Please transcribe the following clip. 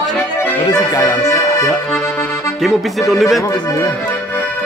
Oh, das sieht geil aus. Ja. Geh mal ein bisschen da rüber. Geh mal ein bisschen rüber.